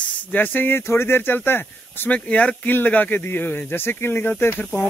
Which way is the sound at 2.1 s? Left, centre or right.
Left.